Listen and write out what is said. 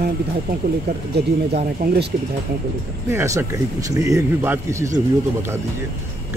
विधायकों को लेकर जदयू में जा रहे हैं, कांग्रेस के विधायकों को लेकर। नहीं, ऐसा कहीं कुछ नहीं, एक भी बात किसी से हुई हो तो बता दीजिए।